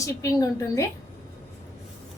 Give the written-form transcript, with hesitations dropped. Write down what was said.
Shipping ఉంటుంది.